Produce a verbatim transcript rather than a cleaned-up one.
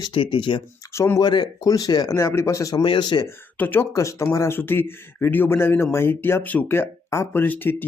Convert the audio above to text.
સ્થિતિ છે. સોમવારે ખુલશે અને આપણી પાસે સમય હશે તો ચોક્કસ તમારા સુધી વિડીયો બનાવીને માહિતી આપશું કે આ પરિસ્થિતિ.